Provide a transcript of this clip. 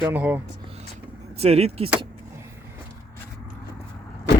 Кенго. Це рідкість.